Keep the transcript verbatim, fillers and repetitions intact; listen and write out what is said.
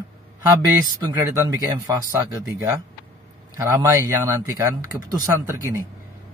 Habis pengkreditan B K M fasa ketiga, ramai yang nantikan keputusan terkini.